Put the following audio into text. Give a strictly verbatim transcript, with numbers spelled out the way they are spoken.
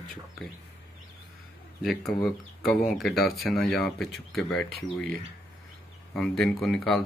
छुप के ये कव कवों के डर से ना यहाँ पे छुप के बैठी हुई है। हम दिन को निकाल।